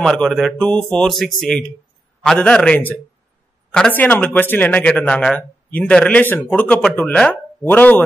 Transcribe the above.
Mark வருது? 2, 4, 6, 8. அதுதான் range. கடைசியா நம்மளுக்கு கொஸ்டின் என்ன கேட்டிருந்தாங்க? இந்த ரிலேஷன் கொடுக்கப்பட்டுள்ள உறவு.